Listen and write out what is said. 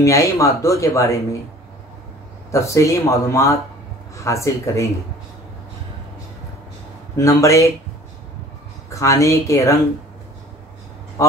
कीमियाई माद्दों के बारे में तफसीली मालूमात हासिल करेंगे। नंबर 1, खाने के रंग।